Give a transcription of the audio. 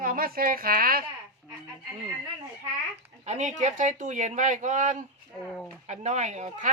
เอามาใส่ขา จ้ะอันนั้นให้พา อันนี้เก็บใส่ตู้เย็นไว้ก่อน โอ้ อันน้อยเอาทา